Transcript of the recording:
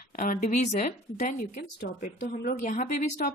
divisor, then you can stop it. तो हम लोग यहाँ पे भी स्टॉप।